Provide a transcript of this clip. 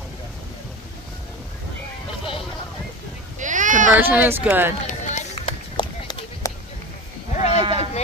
Conversion is good.